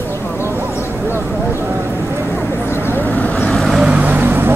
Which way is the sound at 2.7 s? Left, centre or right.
Left.